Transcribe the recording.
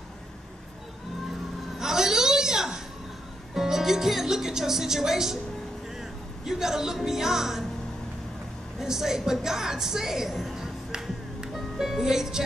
Hallelujah. Look, you can't look at your situation. You got to look beyond and say, but God said, the 8th chapter.